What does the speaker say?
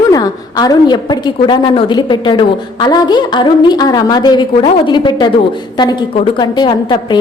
అరుణ్ ఎప్పటికీ కూడా నన్ను వదిలిపెట్టడు. అలాగే అరుణ్ణి ఆ రమాదేవి కూడా వదిలిపెట్టదు. తనకి కొడుకంటే అంత ప్రేమ.